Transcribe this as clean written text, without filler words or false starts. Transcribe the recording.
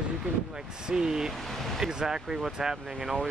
You can like see exactly what's happening and all.